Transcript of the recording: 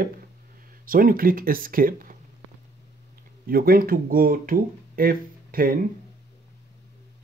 So when you click escape, you're going to go to F10.